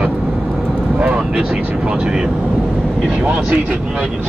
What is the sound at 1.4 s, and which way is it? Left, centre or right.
Speech, right.